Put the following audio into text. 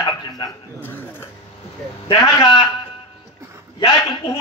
Abdullah. Dan haka yaƙin Uhud.